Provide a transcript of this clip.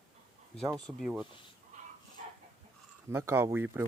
Взяв собі от на каву її.